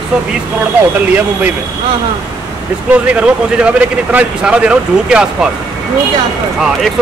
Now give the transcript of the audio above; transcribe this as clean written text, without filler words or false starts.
120 करोड़ का होटल लिया मुंबई में। हाँ हाँ। डिस्क्लोज नहीं करूँगा कौन सी जगह पे, लेकिन इतना इशारा दे रहा हूँ, जुहू के आसपास। जुहू के आसपास। हाँ, एक सौ।